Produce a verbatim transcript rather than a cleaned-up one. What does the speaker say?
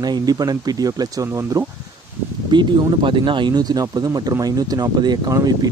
Independent BDO clutch வந்து வந்துடும். பிடிஓன்னு பார்த்தீங்கன்னா ஐநூற்றி நாற்பது மற்றும் ஐநூற்றி நாற்பது எக்கானமி.